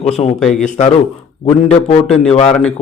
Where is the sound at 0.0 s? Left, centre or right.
Left.